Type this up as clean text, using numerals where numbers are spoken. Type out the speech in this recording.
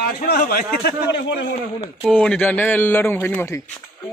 हनै दानिया मेरला दंखायो माथो।